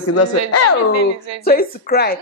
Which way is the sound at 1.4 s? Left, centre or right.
Left.